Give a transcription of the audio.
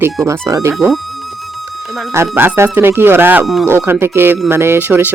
দেখবো, মাছ মারা দেখবো। আর আস্তে আস্তে নাকি ওরা ওখান থেকে মানে সরে।